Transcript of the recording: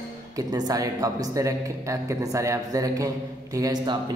कितने सारे टॉपिक्स दे रखे, कितने सारे ऐप्स दे रखे हैं, ठीक है। तो आप।